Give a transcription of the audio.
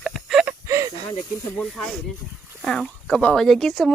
แต่ท่านจะกินสมุนไพรเด้ อ้าว ก็บอกว่าอยากกินสมุ